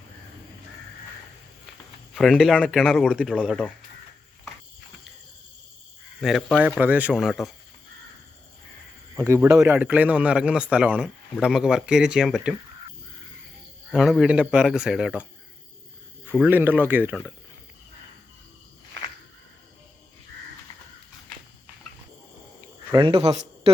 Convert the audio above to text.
ഫ്രണ്ടിലാണ് കിണർ കൊടുത്തിട്ടുള്ളത് കേട്ടോ. നിരപ്പായ പ്രദേശമാണ് കേട്ടോ. നമുക്ക് ഇവിടെ ഒരു അടുക്കളയിൽ നിന്ന് വന്ന് ഇറങ്ങുന്ന സ്ഥലമാണ്. ഇവിടെ നമുക്ക് വർക്ക് ഏരിയ ചെയ്യാൻ പറ്റും. അതാണ് വീടിന്റെ പിറക് സൈഡ് കേട്ടോ. ഫുൾ ഇന്റർലോക്ക് ചെയ്തിട്ടുണ്ട്. Front first.